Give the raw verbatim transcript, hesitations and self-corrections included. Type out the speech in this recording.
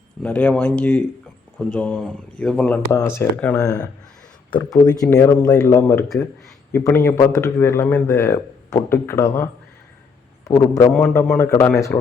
நிறையா வாங்கி கொஞ்சம் இது பண்ணலான்னு தான் ஆசையாக இருக்குது. ஆனால் தற்போதைக்கு நேரம் தான் இல்லாமல் இருக்குது. இப்போ நீங்கள் பார்த்துட்டு இருக்கிறது எல்லாமே இந்த பொட்டுக்கடை தான். ஒரு பிரம்மாண்டமான கடானே சொல்லலாம்.